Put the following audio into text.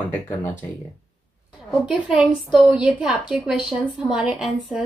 Contact करना चाहिए। Okay friends, तो ये थे आपके क्वेश्चंस, हमारे आंसर्स।